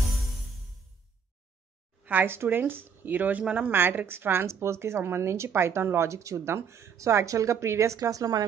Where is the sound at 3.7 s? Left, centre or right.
Right.